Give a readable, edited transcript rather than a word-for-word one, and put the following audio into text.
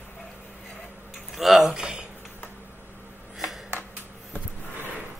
Okay.